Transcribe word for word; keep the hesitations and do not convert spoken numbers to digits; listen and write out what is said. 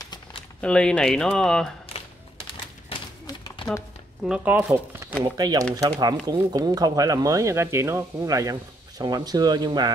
Cái ly này nó nó nó có thuộc một cái dòng sản phẩm cũng cũng không phải là mới nha các chị, nó cũng là dòng sản phẩm xưa nhưng mà.